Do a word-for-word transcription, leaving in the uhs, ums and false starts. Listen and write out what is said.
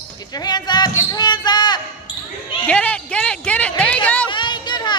Get your hands up, get your hands up. Get it, get it, get it. There you go. Hey, good.